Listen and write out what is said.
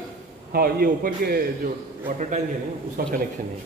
हाँ, ये ऊपर के जो वाटर टैंक है ना, उसका कनेक्शन है।